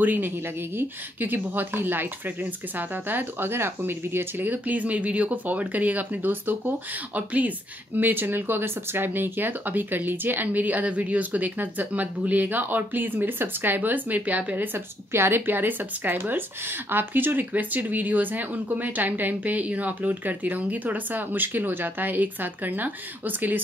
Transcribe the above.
बुरी नहीं लगेगी क्योंकि बहुत ही लाइट फ्रेग्रेंस के साथ आता है। तो अगर आपको मेरी वीडियो अच्छी लगी तो प्लीज़ मेरी वीडियो को फॉरवर्ड करिएगा अपने दोस्तों को, और प्लीज़ मेरे चैनल को अगर सब्सक्राइब नहीं किया है तो अभी कर लीजिए, एंड मेरी अदर वीडियोज़ को देखना मत भूलिएगा। और प्लीज़ मेरे सब्सक्राइबर्स, मेरे प्यारे प्यारे प्यारे प्यारे सब्सक्राइबर्स, आपकी जो रिक्वेस्टेड वीडियोज़ हैं उनको मैं टाइम टाइम पे अपलोड करती रहूँगी। थोड़ा सा मुश्किल हो जाता है एक साथ करना, उसके लिए।